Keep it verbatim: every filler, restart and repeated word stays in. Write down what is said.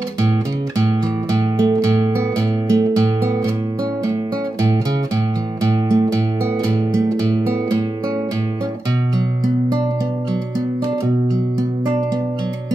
(no speech)